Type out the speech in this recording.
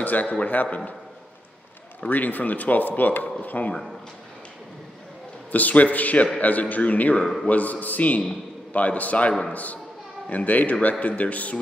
Exactly what happened. A reading from the 12th book of Homer. The swift ship, as it drew nearer, was seen by the Sirens, and they directed their